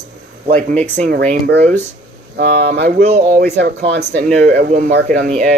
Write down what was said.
Like mixing rainbows. I will always have a constant note. I will mark it on the egg.